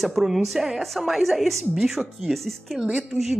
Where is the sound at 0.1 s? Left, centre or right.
Centre.